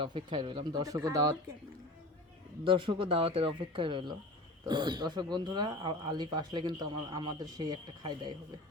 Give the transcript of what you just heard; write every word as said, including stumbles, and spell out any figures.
অপেক্ষায় রইলাম, দর্শকও দাওয়াত দর্শকও দাওয়াতের অপেক্ষায় রইলো। তো দর্শক বন্ধুরা, আ- আলিফ আসলে কিন্তু আমার আমাদের সেই একটা খাইদাই হবে।